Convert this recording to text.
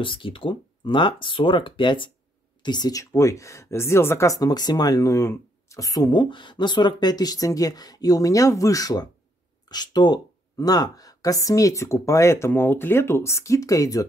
Скидку на 45 тысяч. Ой, сделал заказ на максимальную сумму на 45 тысяч тенге. И у меня вышло, что на косметику по этому аутлету скидка идет.